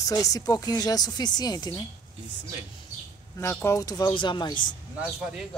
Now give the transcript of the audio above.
Só esse pouquinho já é suficiente, né? Isso mesmo. Na qual tu vai usar mais? Nas variegadas.